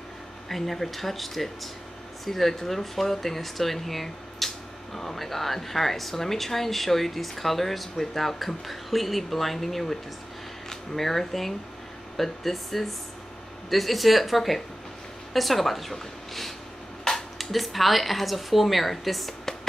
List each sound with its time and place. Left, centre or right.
0.5 s speech: centre
17.1 s a sound: centre
17.4 s speech: centre